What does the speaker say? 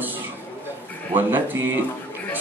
والتي.